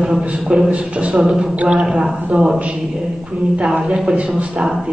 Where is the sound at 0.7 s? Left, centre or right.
Right.